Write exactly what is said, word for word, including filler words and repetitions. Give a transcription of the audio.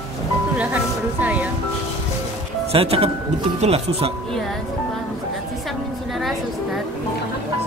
Itulah harapan saya. Saya cakap betul-betul lah susah. Iya, saya paham, Ustaz. Si Sarmin sudah rasa, Ustaz.